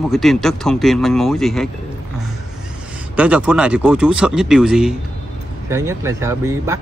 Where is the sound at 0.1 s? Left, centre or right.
Centre.